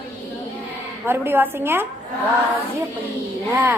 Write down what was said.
மறுபடியும் வாசிங்க. ராசிகீன.